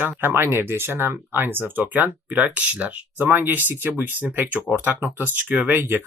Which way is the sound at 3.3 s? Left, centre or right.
Right.